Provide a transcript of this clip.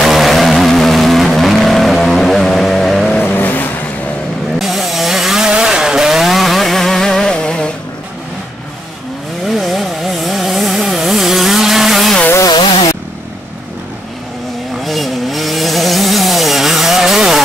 (no speech)